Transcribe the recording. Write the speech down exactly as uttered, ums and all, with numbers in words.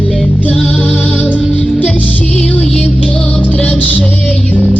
Летал, тащил его в траншею.